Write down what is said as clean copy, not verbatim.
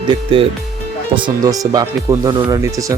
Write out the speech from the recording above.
দেখতে পছন্দ হচ্ছে বা আপনি কোন ধরনের ওড়না নিতে চান।